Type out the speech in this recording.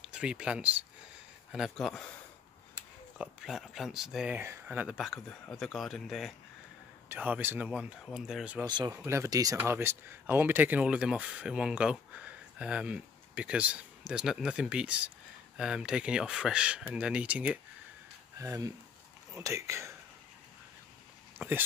Three plants, and I've got plants there and at the back of the other garden there to harvest, and then one there as well. So we'll have a decent harvest. I won't be taking all of them off in one go, because there's nothing beats taking it off fresh and then eating it. I'll take this.